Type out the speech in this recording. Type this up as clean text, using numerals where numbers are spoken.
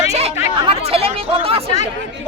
আমার ছেলে মেয়ে কত অসুবিধা।